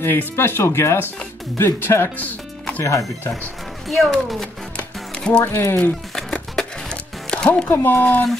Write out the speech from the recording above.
A special guest, Big Tex. Say hi, Big Tex. Yo. For a Pokemon.